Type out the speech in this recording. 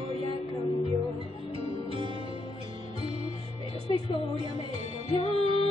Cambió, pero esta historia me cambió.